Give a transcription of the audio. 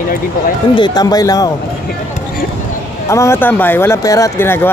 Minor din po kayo? Hindi, tambay lang ako. Ang mga tambay, walang pera at ginagawa.